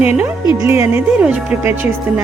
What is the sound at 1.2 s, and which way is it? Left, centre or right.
Speech, centre.